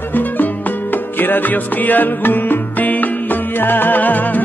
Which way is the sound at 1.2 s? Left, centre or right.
Left.